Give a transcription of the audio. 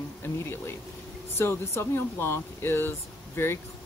Immediately. So the Sauvignon Blanc is very